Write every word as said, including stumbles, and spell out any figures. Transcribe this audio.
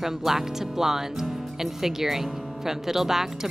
From black to blonde, and figuring, from fiddleback to